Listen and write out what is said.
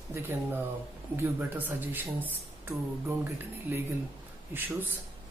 They can give better suggestions to don't get any legal issues.